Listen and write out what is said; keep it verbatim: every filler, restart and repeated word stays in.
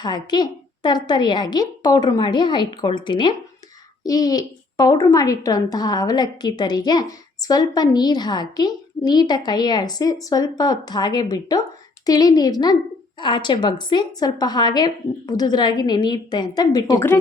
ಹಾಕಿ ತರ್ತರಿಯಾಗಿ powder ಮಾಡಿ ಇಟ್ಕೊಳ್ತೀನಿ. ಈ ಪೌಡ್ರು ಮಾಡಿಟ್ಟಂತಹ ಅವಲಕ್ಕಿ ತರಿಗೆ ಸ್ವಲ್ಪ ನೀರು ಹಾಕಿ ನೀಟಾಗಿ ಕೈ ಆಡಿಸಿ ಸ್ವಲ್ಪ ಹೊತ್ತು ಹಾಗೆ ಬಿಟ್ಟು ತಿಳಿ ನೀರನ್ನ ಆಚೆ ಬಗ್ಗಿಸಿ ಸ್ವಲ್ಪ ಹಾಗೆ ಉದುದ್ರಾಗಿ ನೆನೆಯುತ್ತೆ ಅಂತ ಬಿಟ್ಟು.